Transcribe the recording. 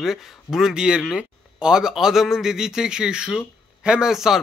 Bunun diğerini. Abi adamın dediği tek şey şu. Hemen sar.